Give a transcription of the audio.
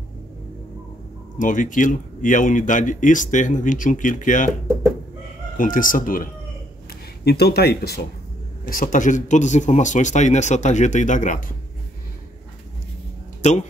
9 kg, e a unidade externa 21 kg, que é a condensadora. Então tá aí, pessoal. Essa tarjeta de todas as informações tá aí nessa tarjeta aí da Grado. Então,